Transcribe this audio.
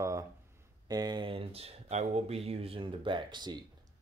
And I will be using the back seat.